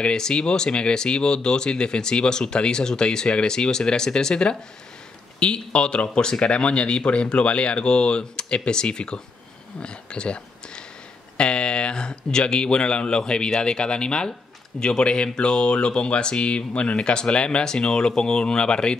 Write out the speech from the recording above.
Agresivo, semiagresivo, dócil, defensivo, asustadizo, asustadizo y agresivo, etcétera, etcétera, etcétera. Y otros, por si queremos añadir, por ejemplo, ¿vale? Algo específico, que sea. Yo aquí, bueno, la longevidad de cada animal. Yo, por ejemplo, lo pongo así, bueno, en el caso de la hembra, si no lo pongo en una barrita.